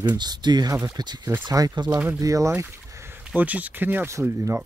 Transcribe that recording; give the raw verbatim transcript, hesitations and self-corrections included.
Do you have a particular type of lavender you like? Or just can you absolutely not